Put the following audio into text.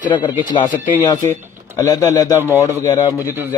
तरह करके चला सकते हैं यहाँ से, अलहदा अलहदा मोड वगैरह। मुझे तो।